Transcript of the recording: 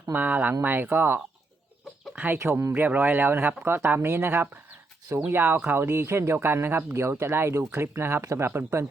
มาหลังใหม่ก็ ให้ชมเรียบร้อยแล้วนะครับ ก็ตามนี้นะครับ สูงยาวเขาดีเช่นเดียวกันนะครับ เดี๋ยวจะได้ดูคลิปนะครับสำหรับเพื่อนๆ